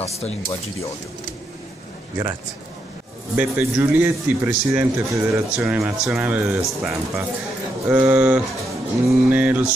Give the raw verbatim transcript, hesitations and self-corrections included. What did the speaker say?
Ai linguaggi di odio. Grazie. Beppe Giulietti, Presidente Federazione Nazionale della Stampa. Eh, nel